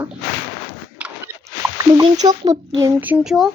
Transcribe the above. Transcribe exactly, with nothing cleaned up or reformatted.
Bugün çok mutluyum çünkü o.